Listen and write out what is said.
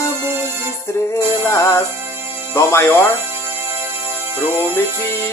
De estrelas. Dó maior. Prometi.